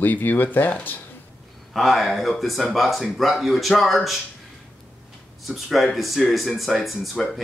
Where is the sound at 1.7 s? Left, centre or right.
Centre.